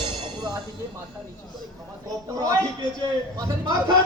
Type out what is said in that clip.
অপরাধীকে মাথা নিচু করে ক্ষমা চাইতে হয়। অপরাধীকে যে মাথা নিচু মাথা।